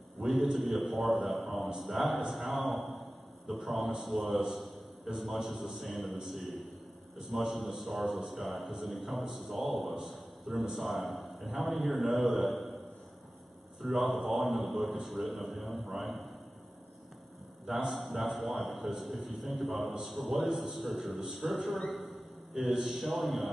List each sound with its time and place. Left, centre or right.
0.2 s a man's voice: centre
8.2 s a man's voice: centre
8.5 s a man's voice: centre
13.9 s a man's voice: centre
17.6 s a man's voice: centre